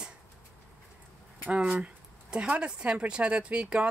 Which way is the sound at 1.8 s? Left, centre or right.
Right.